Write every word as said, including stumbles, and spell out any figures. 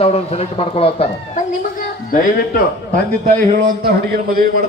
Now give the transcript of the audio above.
ಅವ್ರನ್ನ ಸೆಲೆಕ್ಟ್ ಮಾಡ್ಕೊಳತ್ತಾರ. ಮತ್ ನಿಮಗ? ದಯವಿಟ್ಟು ತಂದೆ ತಾಯಿ ಹೇಳುವಂತ ಹುಡುಗಿನ ಮದುವೆ.